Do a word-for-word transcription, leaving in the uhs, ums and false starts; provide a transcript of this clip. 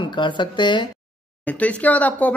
कर सकते हैं। तो इसके बाद आपको।